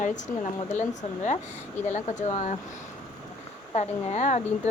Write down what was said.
அழிச்சிடுங்க, நான் முதல்லன்னு சொல்கிறேன். இதெல்லாம் கொஞ்சம் தடுங்க அப்படின்ற.